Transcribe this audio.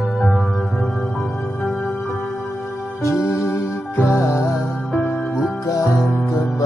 Jika bukan.